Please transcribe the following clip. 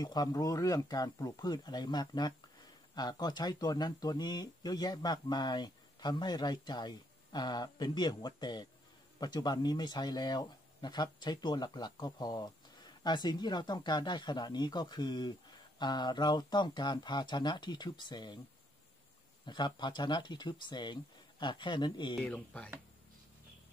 ความรู้เรื่องการปลูกพืชอะไรมากนัก ก็ใช้ตัวนั้นตัวนี้เยอะแยะมากมายทำให้รายจ่าย เป็นเบี้ยหัวแตก ปัจจุบันนี้ไม่ใช้แล้วนะครับใช้ตัวหลักๆก็พอ สิ่งที่เราต้องการได้ขณะนี้ก็คือ เราต้องการภาชนะที่ทึบแสง นะครับภาชนะที่ทึบแสงแค่นั้นเองลงไป